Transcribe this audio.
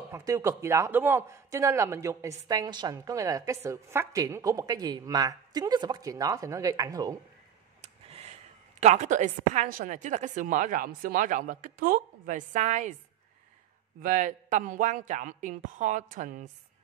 Hoặc tiêu cực gì đó, đúng không? Cho nên là mình dùng extension, có nghĩa là cái sự phát triển của một cái gì mà chính cái sự phát triển đó thì nó gây ảnh hưởng. Còn cái từ expansion này chính là cái sự mở rộng về kích thước, về size, về tầm quan trọng, importance.